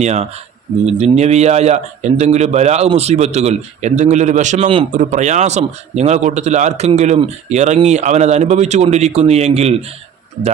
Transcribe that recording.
ദുന്യവിയായ എന്തെങ്കിലും ബലാ മുസീബത്തുകൾ, എന്തെങ്കിലും ഒരു വിഷമം, ഒരു പ്രയാസം നിങ്ങളുടെ കൂട്ടത്തിൽ ആർക്കെങ്കിലും ഇറങ്ങി അവനത് അനുഭവിച്ചു കൊണ്ടിരിക്കുന്നു എങ്കിൽ.